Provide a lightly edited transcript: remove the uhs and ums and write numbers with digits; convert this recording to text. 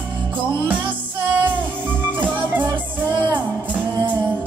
Come se tua per sempre.